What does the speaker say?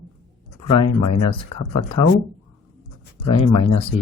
prime 마이너스 카파 타우 prime 마이너스.